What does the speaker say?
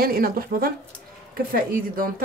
Inaad wax badan ka faa'iidi doonta.